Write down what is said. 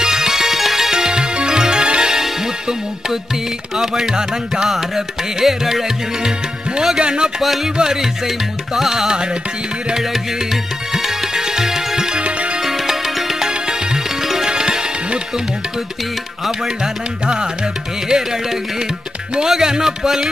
முத்து முக்குத்தி அவள் அலங்கார பேரழகு, மோகன பல்வரிசை முத்தார சீரழகு. முத்து முக்குத்தி அவள் அலங்கார பேரழகு, மோகன பல்.